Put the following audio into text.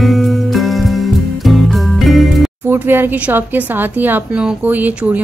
Footwear की shop के साथ ही आप लोगों को ये चूड़ियों।